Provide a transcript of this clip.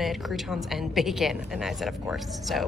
Croutons and bacon. And I said, of course. So